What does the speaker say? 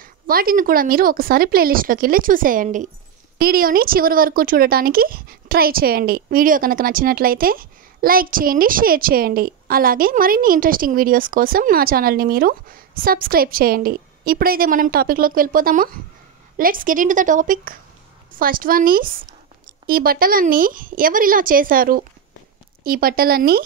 వాటిని కూడా మీరు ఒకసారి ప్లేలిస్ట్లోకి వెళ్ళి చూసేయండి. వీడియోని చివరి వరకు చూడటానికి ట్రై చేయండి. వీడియో కనుక నచ్చినట్లయితే లైక్ చేయండి, షేర్ చేయండి. అలాగే మరిన్ని ఇంట్రెస్టింగ్ వీడియోస్ కోసం నా ఛానల్ని మీరు సబ్స్క్రైబ్ చేయండి. ఇప్పుడైతే మనం టాపిక్లోకి వెళ్ళిపోదామా? Let's get into the topic. First one is, ఈ బట్టలన్నీ ఎవరిలా చేశారు? ఈ బట్టలన్నీ